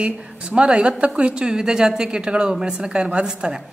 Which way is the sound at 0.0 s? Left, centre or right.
Right.